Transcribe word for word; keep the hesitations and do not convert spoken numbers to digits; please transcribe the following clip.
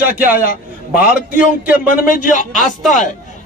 जाके आया। भारतीयों के मन में जो आस्था है।